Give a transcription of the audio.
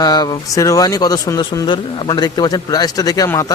শেরওয়ানি কত সুন্দর সুন্দর আপনারা দেখতে পাচ্ছেন। প্রাইসটা দেখে মাথা।